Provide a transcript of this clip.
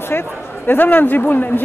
لازمنا نجيبوا.